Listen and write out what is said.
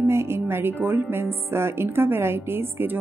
मैं इन marigold means इनका varieties के जो